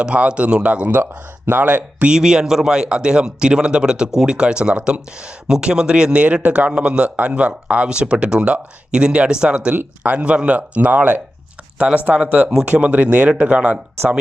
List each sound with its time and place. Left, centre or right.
0.0 s speech: centre
1.5 s speech: right
2.0 s speech: centre